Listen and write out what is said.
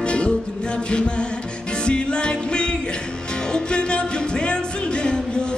Open up your mind and see like me. Open up your plans and damn, you're